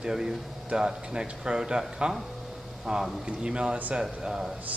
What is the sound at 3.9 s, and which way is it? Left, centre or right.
Speech, centre.